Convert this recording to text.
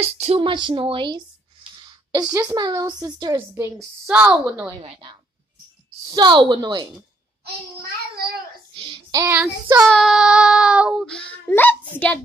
Too much noise. It's just my little sister is being so annoying right now. So annoying. And my little And so let's get